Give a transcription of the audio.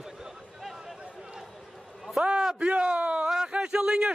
Fábio! Arranja linhas.